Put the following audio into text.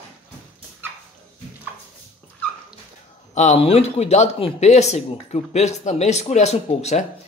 Ah, muito cuidado com o pêssego, que o pêssego também escurece um pouco, certo?